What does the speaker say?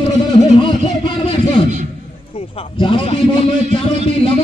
ଚାରୋଟି ବଲରେ ଚାରୋଟି।